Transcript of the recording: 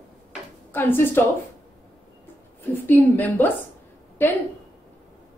Consists of 15 members, 10